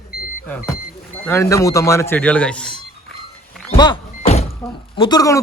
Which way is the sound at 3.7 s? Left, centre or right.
Centre.